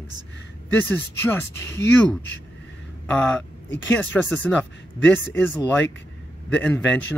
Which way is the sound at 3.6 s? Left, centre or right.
Left.